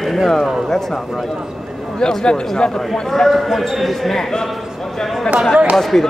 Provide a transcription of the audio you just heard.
No, that's not right. That score is not right. Is that the points for this match? That must be the